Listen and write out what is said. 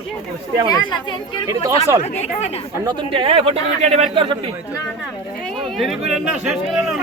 এটা তো অসল। আর নতুন টিয়া, এই ফটোকপি টিয়া বের কর সবটি। দেরি করেন না, শেষ করে।